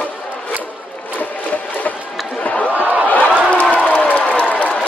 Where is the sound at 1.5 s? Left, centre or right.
Left.